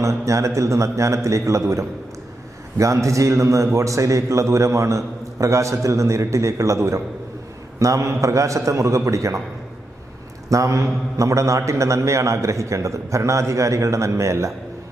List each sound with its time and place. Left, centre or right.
0.0 s a man's voice: right
10.5 s a man's voice: right